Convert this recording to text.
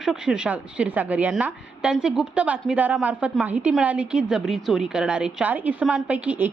क्षीरसागर यांना त्यांचे गुप्त बातमीदारामार्फत माहिती मिळाली की जबरी चोरी करणारे चार इसमांपैकी एक.